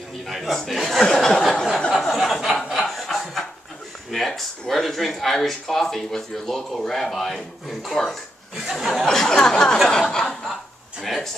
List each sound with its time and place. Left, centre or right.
0.2 s speech: centre
1.9 s a sound: centre
4.1 s speech: centre
9.0 s speech: centre
11.0 s speech: centre